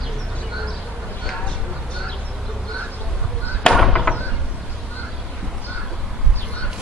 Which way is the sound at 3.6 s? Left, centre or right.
Centre.